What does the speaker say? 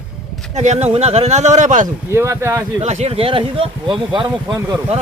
કે એમને હુના ઘરે ના દવરાય પાછું. એ વાત હાચી. પેલા શેઠ ઘેર હશી તો. હું બાર હું ફોન કરું.